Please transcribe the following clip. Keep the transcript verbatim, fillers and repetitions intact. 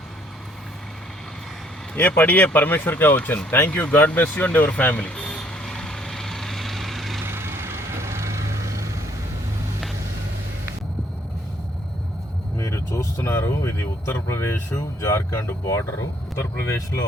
ये पढ़िए परमेश्वर का वचन. Thank you. God bless you and your family. మీరు చూస్తున్నారు, ఇది ఉత్తరప్రదేశ్ జార్ఖండ్ బార్డరు. ఉత్తరప్రదేశ్లో.